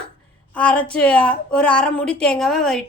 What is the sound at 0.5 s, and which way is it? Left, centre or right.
A woman's voice, centre.